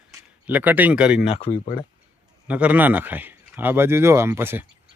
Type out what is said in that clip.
એટલે કટિંગ કરીને નાખવી પડે, નકર ના નખાય. આ બાજુ જો આમ પછી.